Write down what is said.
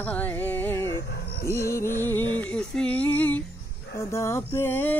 है तेरी इसी अदा पे।